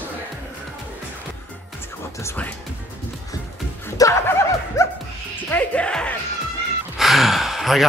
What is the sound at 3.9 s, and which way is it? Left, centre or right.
Snicker, left.